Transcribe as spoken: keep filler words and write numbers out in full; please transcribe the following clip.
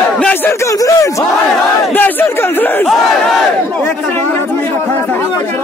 National Conference, National Conference.